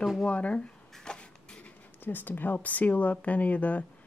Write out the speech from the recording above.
Of water just to help seal up any of the